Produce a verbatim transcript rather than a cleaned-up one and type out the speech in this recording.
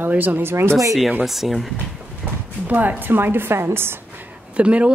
On these rings. Wait. Let's see them, let's see them. But to my defense, the middle